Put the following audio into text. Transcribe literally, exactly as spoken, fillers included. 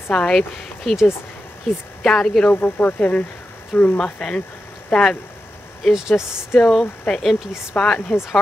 Side. He just, he's got to get over working through Muffin. That is just still that empty spot in his heart.